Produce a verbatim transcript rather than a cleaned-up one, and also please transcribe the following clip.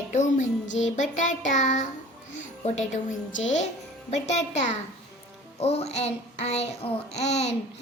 Potato म्हणजे बटाटा. Potato म्हणजे बटाटा. O N I O N.